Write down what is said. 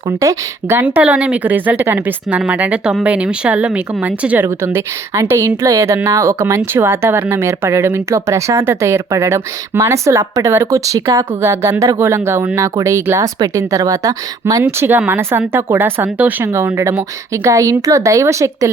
చేసుకుంటే గంటలోనే మీకు రిజల్ట్ కనిపిస్తుంది అనమాట. అంటే 90 నిమిషాల్లో మీకు మంచి జరుగుతుంది. అంటే ఇంట్లో ఏదన్నా ఒక మంచి వాతావరణం ఏర్పడడం, ఇంట్లో ప్రశాంతత ఏర్పడడం, మనసులు అప్పటి వరకు చికాకుగా గందరగోళంగా ఉన్నా కూడా ఈ గ్లాస్ పెట్టిన తర్వాత మంచిగా మనసంతా కూడా సంతోషంగా ఉండడము, ఇక ఇంట్లో దైవశక్తి.